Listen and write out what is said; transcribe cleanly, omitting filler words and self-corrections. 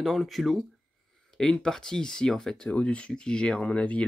Dans le culot. Et une partie ici, en fait, au-dessus, qui gère, à mon avis,